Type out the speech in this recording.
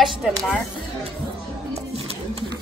Question mark.